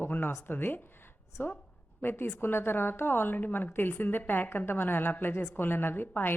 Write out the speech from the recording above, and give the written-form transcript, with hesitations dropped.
వస్తుంది. సో మీరు తీసుకున్న తర్వాత ఆల్రెడీ మనకు తెలిసిందే ప్యాక్ అంతా మనం ఎలా అప్లై చేసుకోవాలన్నది.